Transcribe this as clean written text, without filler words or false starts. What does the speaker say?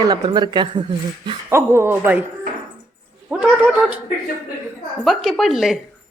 पण बरं का. अगो बाई, उठ उठ उठ उठ, बघ की पडले.